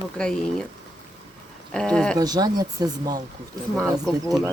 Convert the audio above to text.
В Україні. Тобто бажання це змалку в тебе, да, з Змалку було.